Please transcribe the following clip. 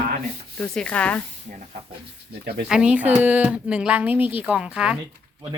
เนี่ย ดูสิคะ เนี่ยนะครับผมเดี๋ยวจะไปส่ง อันนี้คือหนึ่งลังนี่มีกี่กล่องคะ วันนี้